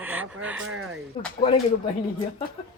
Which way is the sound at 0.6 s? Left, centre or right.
Right.